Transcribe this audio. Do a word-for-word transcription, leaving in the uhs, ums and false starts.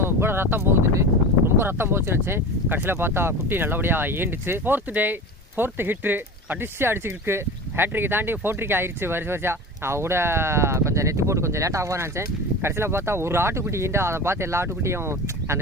இவ்வளோ ரத்தம் போகுதுன்னு ரொம்ப ரத்தம் போச்சுன்னு நினச்சேன். கடைசியில் பார்த்தா குட்டி நல்லபடியாக ஈண்டுச்சு. Fourth day fourth ஹிட்ரு கடைசியாக அடிச்சுருக்கு. ஹேட்ரிக்கு தாண்டி ஃபோர்ட்ரிக்கு ஆயிடுச்சு வருஷம் வருஷம். நான் கூட கொஞ்சம் நெத்தி போட்டு கொஞ்சம் லேட்டாக ஆகும்னு நினச்சேன். கடைசியில் பார்த்தா ஒரு ஆட்டுக்குட்டி ஈண்டா அதை பார்த்து எல்லா ஆட்டுக்குட்டியும் அந்த.